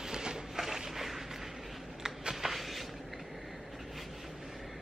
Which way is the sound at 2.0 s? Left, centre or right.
Centre.